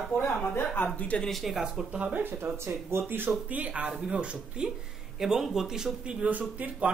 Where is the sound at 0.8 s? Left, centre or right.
Left.